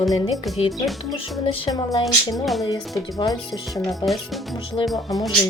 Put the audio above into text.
Вони не квітнуть, тому що вони ще маленькі, ну але я сподіваюся, що на весну, можливо, а може.